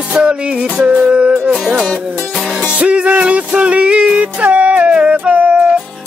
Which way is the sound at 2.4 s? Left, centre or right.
Centre.